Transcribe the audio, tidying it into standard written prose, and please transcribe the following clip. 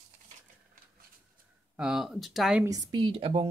time, speed এবং